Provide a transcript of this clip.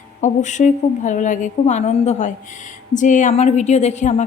অবশ্যই খুব ভালো লাগে, খুব আনন্দ হয় যে আমার ভিডিও দেখে আমাকে।